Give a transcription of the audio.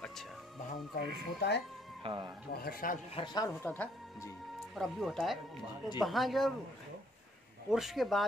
अच्छा। वहाँ उनका उर्स होता है। हाँ। और हर साल होता था जी। और अब भी होता है। तो वहाँ जब उर्स के बाद।